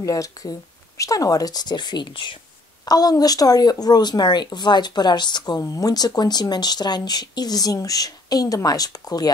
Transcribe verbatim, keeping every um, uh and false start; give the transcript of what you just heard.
Mulher que está na hora de ter filhos. Ao longo da história, Rosemary vai deparar-se com muitos acontecimentos estranhos e vizinhos ainda mais peculiares.